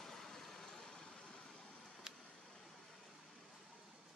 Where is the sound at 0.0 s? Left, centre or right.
Centre.